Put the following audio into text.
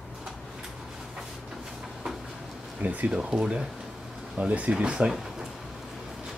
You can see the hole there. Now let's see this side.